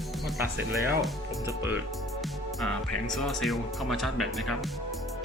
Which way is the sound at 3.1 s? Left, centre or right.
Centre.